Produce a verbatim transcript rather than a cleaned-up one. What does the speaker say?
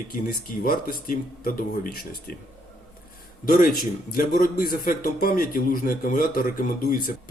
Низькій вартості та довговічності. До речі, для боротьби з ефектом пам'яті лужний акумулятор рекомендується.